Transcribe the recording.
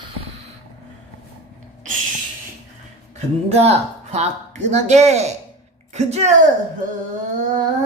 간다, 화끈하게. 그죠?